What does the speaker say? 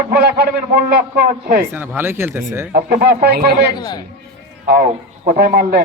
Football একাডেমির মূল লক্ষ্য হচ্ছে ভালোই খেলতেছে। আজকে বাছাই করবে। আও কোথায় মারলেন?